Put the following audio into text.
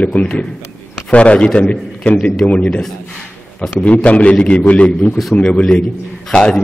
Comité bi forage yi tamit kenn demul ñu des, parce que bu ñu tàmbalee liggéey ba léegi, bu ñu ko sumbee ba léegi, xaalis.